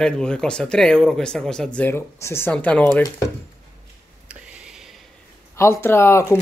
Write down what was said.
Red Bull che costa 3 euro, questa costa 0,69. Altra.